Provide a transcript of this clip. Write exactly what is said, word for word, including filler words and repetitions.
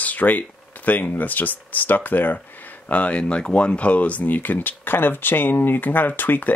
Straight thing that's just stuck there uh, in like one pose, and you can kind of change, you can kind of tweak the